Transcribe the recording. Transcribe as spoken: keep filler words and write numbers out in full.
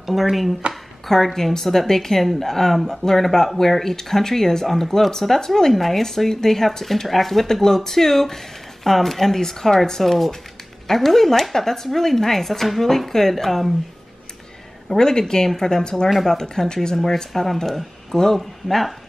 Learning card game so that they can um, learn about where each country is on the globe. So that's really nice. So they have to interact with the globe too, um, and these cards. So I really like that. That's really nice. That's a really good, um, a really good game for them to learn about the countries and where it's at on the globe map.